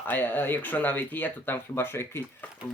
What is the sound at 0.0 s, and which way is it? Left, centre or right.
Speech, left.